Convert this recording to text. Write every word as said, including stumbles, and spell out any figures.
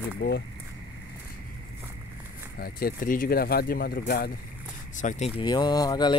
De boa. Aqui é trilho gravado de madrugada. Só que tem que ver uma galera.